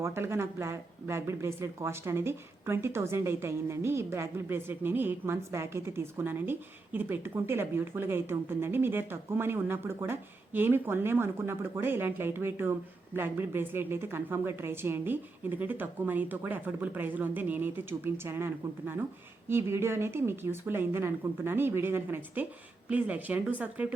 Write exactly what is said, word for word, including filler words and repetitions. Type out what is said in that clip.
టోటల్గా నాకు black black bead bracelet cost అనేది ట్వంటీ థౌసండ్ అయితే అయ్యిందండి. ఈ black bead bracelet నేను eight months back అయితే తీసుకున్నానండి. ఇది పెట్టుకుంటే ఇలా బ్యూటిఫుల్గా అయితే ఉంటుందండి. మీ దగ్గర తక్కువ మనీ ఉన్నప్పుడు కూడా, ఏమి కొనలేము అనుకున్నప్పుడు కూడా ఇలాంటి light weight black bead bracelet అయితే కన్ఫామ్గా ట్రై చేయండి. ఎందుకంటే తక్కువ మనీతో కూడా అఫోర్డబుల్ ప్రైస్లో ఉంది. నేనైతే చూపించానని అనుకుంటున్నాను. ఈ వీడియో అనేది మీకు యూస్ఫుల్ అయిందని అనుకుంటున్నాను. ఈ వీడియో కనుక నచ్చితే please like, share, do subscribe.